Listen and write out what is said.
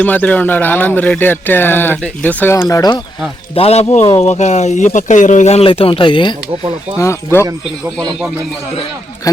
మాదిరి ఉన్నాడు ఆనంద్ రెడ్డి, అట్టే దిశగా ఉన్నాడు. దాదాపు ఒక ఈ పక్క 20 గాన్లు అయితే ఉంటాయి. గోపాలప్ప, మేము.